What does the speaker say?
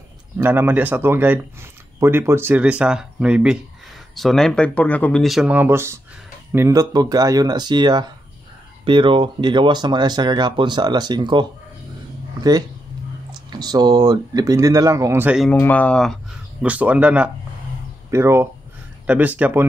Na naman diya sa atuang guide, pwede pod si sa 9. So 954 nga combination, mga boss, nindot pud kaayo na siya, pero gigawas naman ay sa kagahapon sa alas 5. Okay? So depende na lang kung unsay imong magustuhan na, pero the best gyapon.